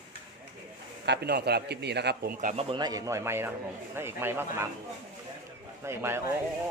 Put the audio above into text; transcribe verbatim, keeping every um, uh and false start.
ครับพี่น้องสำหรับคลิปนี้นะครับ ผมกลับมาเบิ่งนางเอกหน่อยใหม่นะครับผมนางเอกใหม่มาสมัคร นางเอกใหม่โอ้โอ้โอ้